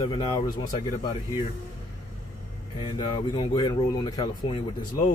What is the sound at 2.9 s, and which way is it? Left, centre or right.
Speech, centre.